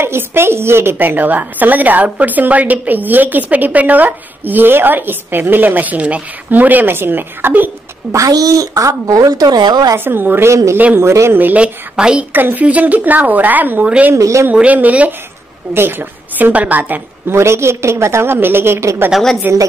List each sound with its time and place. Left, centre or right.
0.0 s a woman's voice: right
8.1 s a woman's voice: right
9.9 s a woman's voice: right
10.5 s a man's voice: right
11.3 s a woman's voice: right
11.6 s a woman's voice: centre
12.3 s a woman's voice: right
14.1 s a man's voice: right
14.5 s a woman's voice: right
17.3 s a woman's voice: right
19.1 s a woman's voice: centre